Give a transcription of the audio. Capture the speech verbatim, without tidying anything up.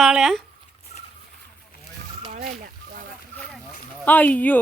വാളയാ? അയ്യോ.